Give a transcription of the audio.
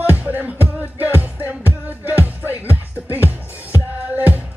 For them hood girls, them good girls, straight masterpieces. Styling.